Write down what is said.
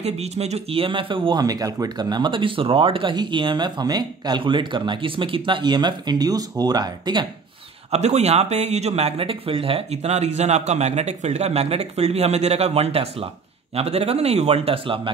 के बीच में जो ईएमएफ है वो हमें कैलकुलेट करना है, मतलब इस रॉड का ही ईएमएफ हमें कैलकुलेट करना है कि इसमें कितना ईएमएफ इंड्यूस हो रहा है, ठीक है। अब देखो यहाँ पे ये जो मैग्नेटिक फील्ड है, इतना रीजन आपका मैग्नेटिक फील्ड का, मैग्नेटिक फील्ड भी हमें दे रखा है 1 टेस्ला, यहाँ पे दे रखा था ना ये 1 टेस्ला।